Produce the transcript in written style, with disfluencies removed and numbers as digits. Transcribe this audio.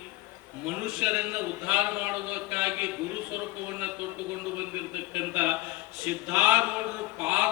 ಮನುಷ್ಯರನ್ನ ಉದ್ಧಾರ ಮಾಡುವುದಕ್ಕಾಗಿ ಗುರು ಸ್ವರೂಪವನ್ನು ತೊಟ್ಟುಕೊಂಡು ಬಂದಿರತಕ್ಕಂಥ ಸಿದ್ಧಾರೂಢರು ಪಾದ.